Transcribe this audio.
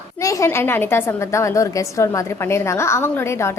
Snehan and Anitha Sampath தான் வந்து ஒரு கெஸ்ட் ரோல் மாதிரி பண்ணியிருந்தாங்க. அவங்களுடைய டாட்டர்.